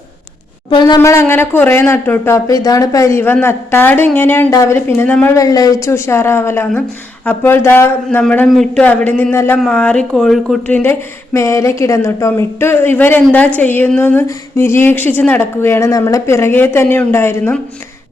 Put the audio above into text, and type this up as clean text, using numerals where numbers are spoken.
അപ്പോൾ നമ്മൾ അങ്ങനെ കുറേ നട്ടു കേട്ടോ. അപ്പോൾ ഇതാണ് പരീവ. നട്ടാട് ഇങ്ങനെ ഉണ്ടാവില്ല, പിന്നെ നമ്മൾ വെള്ളമൊഴിച്ച് ഉഷാറാവലാന്ന്. അപ്പോൾ ഇതാ നമ്മുടെ മിട്ടു അവിടെ നിന്നെല്ലാം മാറി കോഴിക്കൂട്ടിന്റെ മേലെ കിടന്നു കേട്ടോ. മിട്ടു ഇവരെന്താ ചെയ്യുന്നതെന്ന് നിരീക്ഷിച്ച് നടക്കുകയാണ്. നമ്മളെ പിറകെ തന്നെ ഉണ്ടായിരുന്നു.